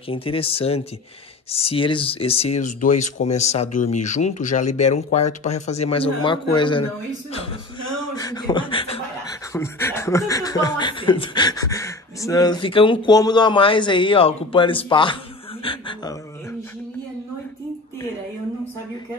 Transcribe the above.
Que é interessante. Se os dois começar a dormir junto, já libera um quarto para refazer mais alguma coisa, né? Não, isso não, isso não tem nada de trabalhar. Tá tudo bom assim. Senão fica um cômodo a mais aí, ó, ocupando espaço. Ele gemia a noite inteira, eu não sabia o que era.